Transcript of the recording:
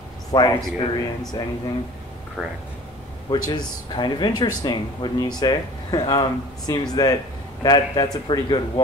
Flight experience, anything? Correct. Which is kind of interesting, wouldn't you say? Seems that's a pretty good